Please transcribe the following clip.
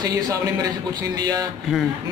सैयद साहब ने मेरे से कुछ नहीं लिया।